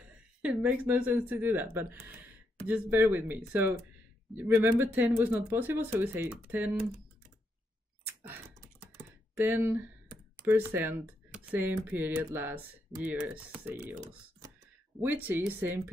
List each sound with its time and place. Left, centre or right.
0.0 s speech: centre
8.9 s computer keyboard: centre
10.4 s speech: centre